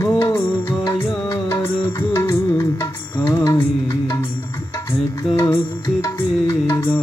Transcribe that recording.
यहोवा या रब कायम है तख्त तेरा।